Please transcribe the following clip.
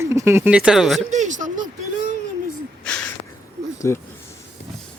Ne tarafı? Sesim değişti, Allah belanı vermesin. Dur.